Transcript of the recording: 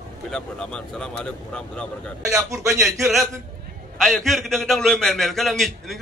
Bi lam to laman. Salamu alaikum wa rahmatullahi wa barakatuh. Ya pur ko nyiɛc kër rɛ̈th thïn. Aye kër këdäŋ däŋ looi mɛl mɛl ke la ŋic.